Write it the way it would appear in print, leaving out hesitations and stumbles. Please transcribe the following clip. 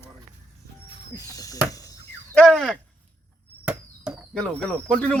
এক গেল গেল, কন্টিনিউ।